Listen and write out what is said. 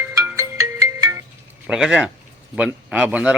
ಪ್ರಕಾಶ ಬಂದ್, ಹಾಂ, ಬಂದಾರ.